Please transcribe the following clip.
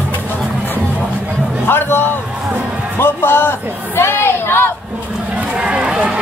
春ぞモッパー。せーの。